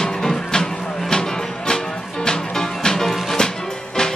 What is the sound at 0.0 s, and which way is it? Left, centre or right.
Music, centre.